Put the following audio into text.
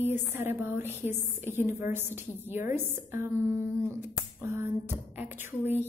He said about his university years, and actually